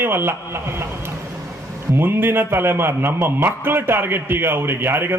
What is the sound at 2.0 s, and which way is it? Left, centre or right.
Speech, right.